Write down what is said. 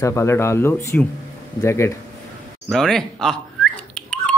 पहले डाल लो स्यू jacket. Brownie आ।